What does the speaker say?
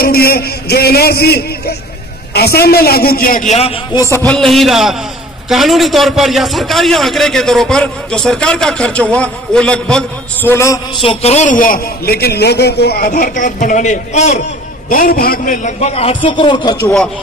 जरूरी है। जो एनआरसी आसाम में लागू किया गया वो सफल नहीं रहा। कानूनी तौर पर या सरकारी आंकड़े के तौर पर जो सरकार का खर्च हुआ वो लगभग 1600 करोड़ हुआ, लेकिन लोगों को आधार कार्ड बनाने और दौड़ भाग में लगभग 800 करोड़ खर्च हुआ।